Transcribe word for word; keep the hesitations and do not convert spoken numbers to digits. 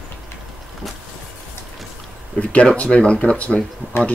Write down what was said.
If you get up to me, man, get up to me. Oh, did